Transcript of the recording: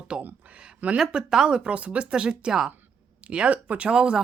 Мене питали про особисте життя. Я почала.